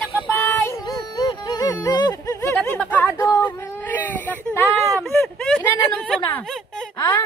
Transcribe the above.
Nakapay. Sika ti makaado. Kastam. Inananom suna. Ha?